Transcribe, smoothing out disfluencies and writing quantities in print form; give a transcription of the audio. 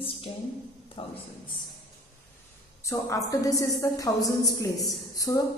Ten thousands. So after this is the thousands place. So